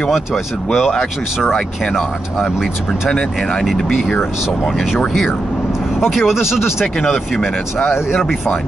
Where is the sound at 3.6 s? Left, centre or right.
Centre.